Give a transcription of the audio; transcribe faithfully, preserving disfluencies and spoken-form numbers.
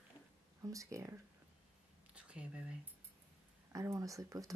I'm scared. It's okay, baby. I don't want to sleep with